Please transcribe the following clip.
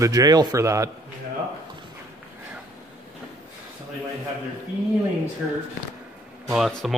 To jail for that. Yeah. Somebody might have their feelings hurt. Well, that's the